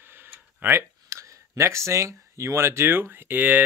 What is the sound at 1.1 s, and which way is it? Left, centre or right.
Speech, right.